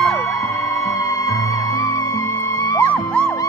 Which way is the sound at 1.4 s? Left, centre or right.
Left.